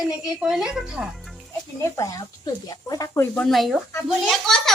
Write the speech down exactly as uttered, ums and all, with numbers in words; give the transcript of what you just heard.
এনেকে কয় নে কথা? এই তেনেকুৱাই আৰু, কি কৰিবি, একো এটা কৰিব নোৱাৰি অ'। আপুনিয়ে কৈছে।